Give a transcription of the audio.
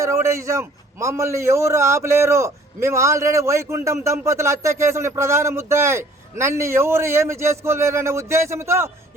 Rowdyism మమ్మల్ని ఎవరు ఆపలేరు. మేము ఆల్రెడీ వైకుంఠం దంపతుల హత్య కేసుని ప్రధాన ముద్దాయి. నన్ను ఎవరు ఏమి చేసుకోలేరనే ఉద్దేశంతో.